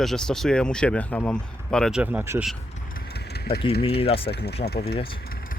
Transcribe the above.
Że stosuję ją u siebie. Tam mam parę drzew na krzyż. Taki mini lasek, można powiedzieć.